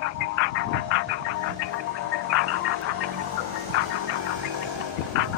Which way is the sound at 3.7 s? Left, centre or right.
Centre.